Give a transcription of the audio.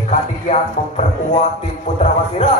Kadian memperkuat tim Putra Wasira.